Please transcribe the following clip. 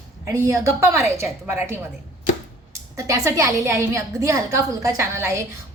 आणि गप्पा मारायच्या आहेत मराठीमध्ये, तर त्यासाठी आलेले आहे मी. अगदी हलका फुलका चॅनल आहे.